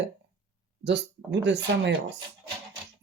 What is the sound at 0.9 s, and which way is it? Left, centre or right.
Speech, right.